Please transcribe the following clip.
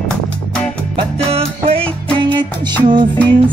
But the waiting, it sure feels.